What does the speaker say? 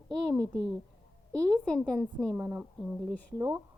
ఏమిటి? ఈ సెంటెన్స్ని మనం ఇంగ్లీష్లో.